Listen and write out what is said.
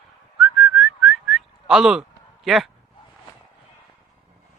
Al oğlum. Gel.